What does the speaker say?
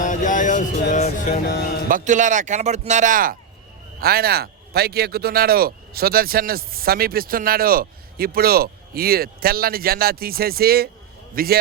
జయ సుదర్శన. భక్తులారా కనబడుతున్నారా? ఆయన పైకి ఎక్కుతున్నాడు, సుదర్శన్ సమీపిస్తున్నాడు. ఇప్పుడు ఈ తెల్లని జెండా తీసేసి విజయ.